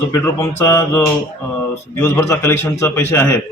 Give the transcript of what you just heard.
जो पेट्रोल पंपचा जो दिवसभरचा कलेक्शनचा पैसे आहेत.